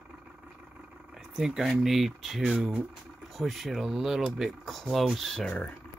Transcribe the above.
I think I need to push it a little bit closer.